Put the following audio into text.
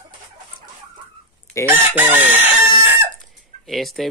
Este